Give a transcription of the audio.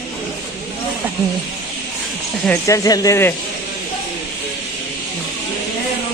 चल चल दे दे।